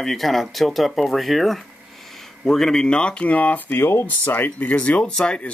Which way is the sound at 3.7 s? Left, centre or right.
Left.